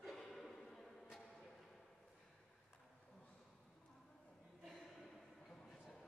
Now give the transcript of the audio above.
Come on, it's it.